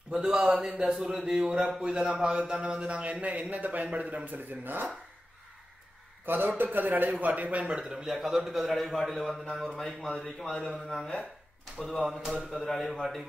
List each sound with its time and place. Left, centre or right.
0.1 s a man's voice: centre
1.1 s a man's voice: centre
1.4 s speech: centre; by 4.8 s right
6.2 s a man's voice: right
7.7 s a man's voice: centre
11.8 s a man's voice: centre